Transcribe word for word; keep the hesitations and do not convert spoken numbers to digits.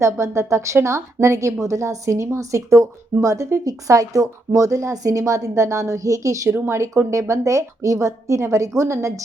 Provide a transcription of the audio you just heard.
ಬಂದ ತಕ್ಷಣ ನನಗೆ ಮೊದಲ ಸಿನಿಮಾ ಸಿಕ್ತು, ಮದುವೆ ಫಿಕ್ಸ್ ಆಯ್ತು. ಮೊದಲ ಸಿನಿಮಾದಿಂದ ನಾನು ಹೇಗೆ ಶುರು ಮಾಡಿಕೊಂಡೇ ಬಂದೆ, ಇವತ್ತಿನವರೆಗೂ ನನ್ನ.